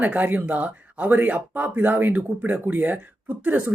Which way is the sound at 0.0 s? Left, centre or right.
Right.